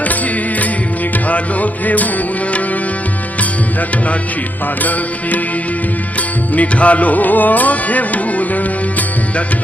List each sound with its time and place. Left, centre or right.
1.1 s music: left
3.8 s music: left
6.5 s music: left